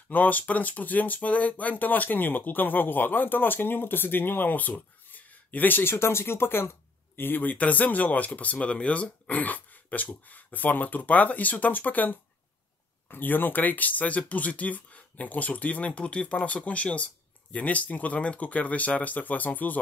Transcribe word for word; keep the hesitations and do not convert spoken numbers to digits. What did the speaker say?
Nós, para nos protegermos, ah, não tem lógica nenhuma, colocamos logo o rótulo. Ah, não tem lógica nenhuma, não tem sentido nenhum, é um absurdo. E, deixa, e chutamos aquilo para canto. E, e trazemos a lógica para cima da mesa, peço desculpa, de forma turpada, e chutamos para canto. E eu não creio que isto seja positivo, nem construtivo, nem produtivo para a nossa consciência. E é neste enquadramento que eu quero deixar esta reflexão filosófica.